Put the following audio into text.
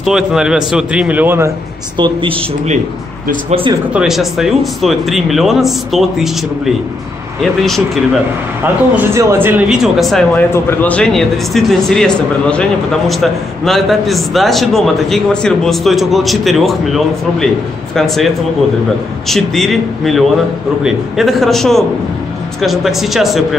Стоит она, ребят, всего 3 миллиона 100 тысяч рублей. То есть квартира, в которой я сейчас стою, стоит 3 миллиона 100 тысяч рублей. И это не шутки, ребят. Антон уже делал отдельное видео касаемо этого предложения. Это действительно интересное предложение, потому что на этапе сдачи дома такие квартиры будут стоить около 4 миллионов рублей в конце этого года, ребят. 4 миллиона рублей. Это хорошо, скажем так, сейчас ее